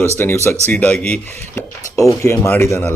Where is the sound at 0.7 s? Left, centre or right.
Left.